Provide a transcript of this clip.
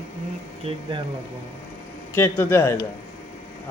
Cake দেখার লাগবো না। কেক তো দেখাই যায়।